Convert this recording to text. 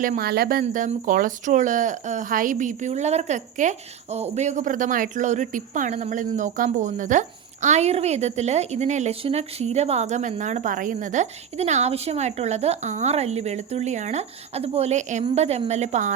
മലബന്ധം, cholesterol, high BP ഉള്ളവർക്കൊക്കെ ഉപയോഗപ്രദമായിട്ടുള്ള ഒരു ടിപ്പാണ് നമ്മളിന്ന് നോക്കാൻ പോകുന്നത്. ആയുർവേദത്തിൽ ഇതിനെ ലശുന ക്ഷീരപാകം എന്നാണ് പറയുന്നത്. ഇതിനാവശ്യമായിട്ടുള്ളത് 6 അല്ലി വെളുത്തുള്ളിയാണ്. അതുപോലെ 80 ml.